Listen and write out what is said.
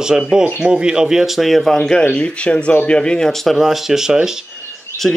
Że Bóg mówi o wiecznej Ewangelii w Księdze Objawienia 14:6, czy